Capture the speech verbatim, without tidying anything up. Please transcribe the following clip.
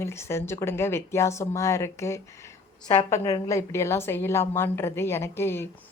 செஞ்சு கொடுங்க, வித்தியாசமாக இருக்குது. சேப்பங்கிழங்குல இப்படியெல்லாம் செய்யலாமான்றது எனக்கே.